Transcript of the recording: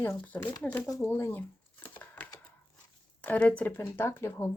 Абсолютно задоволені. Рицарь Пентаклів.